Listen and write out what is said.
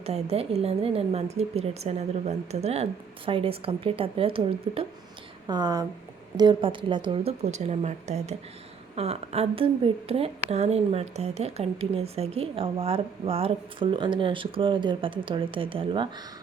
ಇದ್ದೆ. ಇಲ್ಲಾಂದರೆ ನನ್ನ ಮಂತ್ಲಿ ಪೀರಿಯಡ್ಸ್ ಏನಾದರೂ ಬಂತಂದರೆ ಅದು 5 ಡೇಸ್ ಕಂಪ್ಲೀಟ್ ಆದಮೇಲೆ ತೊಳೆದ್ಬಿಟ್ಟು ದೇವ್ರ ಪಾತ್ರೆ ಎಲ್ಲ ತೊಳೆದು ಪೂಜೆನ ಮಾಡ್ತಾಯಿದ್ದೆ. ಅದನ್ನು ಬಿಟ್ಟರೆ ನಾನೇನು ಮಾಡ್ತಾಯಿದ್ದೆ, ಕಂಟಿನ್ಯೂಸ್ ಆಗಿ ವಾರಕ್ಕೆ ಫುಲ್ಲು, ಅಂದರೆ ನಾನು ಶುಕ್ರವಾರ ದೇವ್ರ ಪಾತ್ರೆ ತೊಳಿತಾಯಿದ್ದೆ ಅಲ್ವಾ.